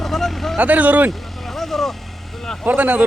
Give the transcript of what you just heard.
তাড়াতাড়ি ধরুন। করতে না।